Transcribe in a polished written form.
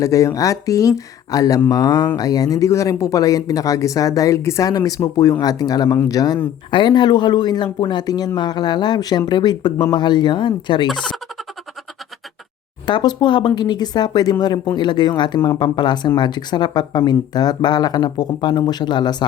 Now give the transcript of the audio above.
Ilagay yung ating alamang. Ayan, hindi ko na rin po pala yan pinakagisa dahil gisa na mismo po yung ating alamang dyan. Ayan, halu-haluin lang po natin yan mga kalalab. Syempre, with pagmamahal yan. Charis. Tapos po habang ginigisa, pwede mo na rin pong ilagay yung ating mga pampalasang Magic Sarap at paminta. At bahala ka na po kung paano mo siya lalasa.